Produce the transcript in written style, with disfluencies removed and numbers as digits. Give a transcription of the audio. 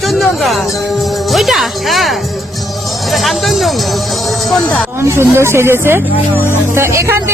কাঞ্চনজঙ্ঘা। ওইটা? হ্যাঁ, এটা কাঞ্চনজঙ্ঘা। কোনটা? কেমন সুন্দর সেজেছে। তো এখান থেকে।